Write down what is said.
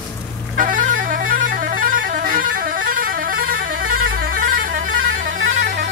(no speech)